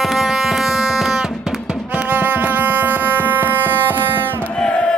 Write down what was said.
(no speech)